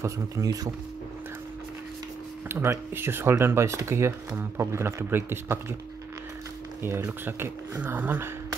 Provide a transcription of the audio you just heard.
For something useful. Alright, it's just held on by a sticker here. I'm probably gonna have to break this packaging. Yeah, it looks like it. No, man.